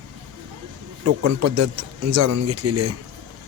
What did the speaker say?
Token पद्धत जाणून घेतलेली आहे.